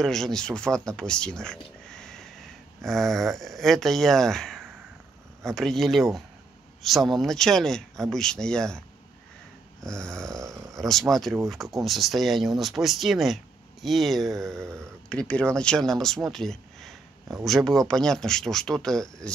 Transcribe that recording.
Выраженный сульфат на пластинах. Это я определил в самом начале. Обычно я рассматриваю, в каком состоянии у нас пластины. И при первоначальном осмотре уже было понятно, что что-то